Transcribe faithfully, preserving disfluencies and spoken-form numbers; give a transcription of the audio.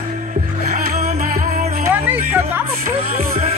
Cornique, cause I'ma push you.